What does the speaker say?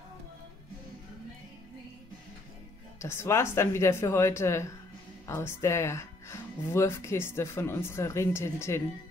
Das war's dann wieder für heute aus der Wurfkiste von unserer Rintintin.